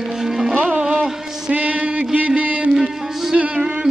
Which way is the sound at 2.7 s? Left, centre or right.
Centre.